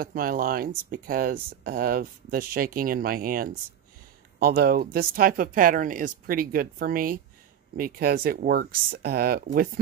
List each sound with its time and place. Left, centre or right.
0.0 s speech: right